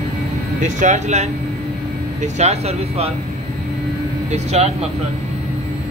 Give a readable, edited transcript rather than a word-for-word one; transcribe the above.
Discharge line, discharge service valve, discharge muffler.